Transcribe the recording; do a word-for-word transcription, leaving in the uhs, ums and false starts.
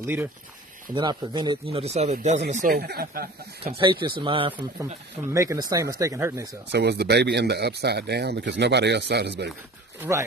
Leader. And then I prevented, you know, this other dozen or so compatriots of mine from, from, from making the same mistake and hurting themselves. So was the baby in the upside down? Because nobody else saw this baby. Right.